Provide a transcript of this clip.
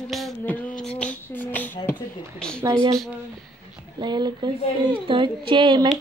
La yala. La yala.